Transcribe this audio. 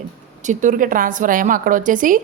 చిత్తూరుకి transfer అయ్యాము. అక్కడ వచ్చేసి.